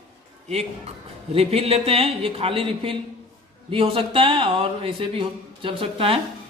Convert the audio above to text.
एक रिफिल लेते हैं, ये खाली रिफिल भी हो सकता है और ऐसे भी चल सकता है।